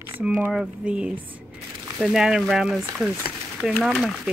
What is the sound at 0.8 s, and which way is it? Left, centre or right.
Speech, right.